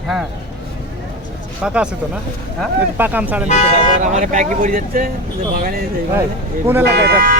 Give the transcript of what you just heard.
হ্যাঁ। পাকা আছে তো না? হ্যাঁ। একটু পাকা আম ছাড়েন তো। তারপর আমার প্যাকি পড়ে যাচ্ছে যে বাগানে। ভাই, কোন এলাকায় এটা?